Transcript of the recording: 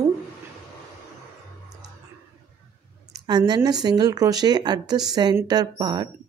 And then a single crochet at the center part.